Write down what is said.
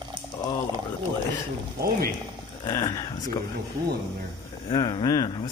All over the place. It's a little foamy. Man, let's go. There's no coolant in there. Yeah, man.